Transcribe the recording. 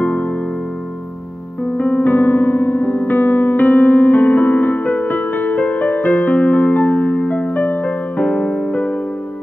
(no speech)